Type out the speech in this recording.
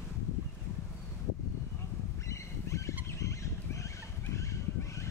(no speech)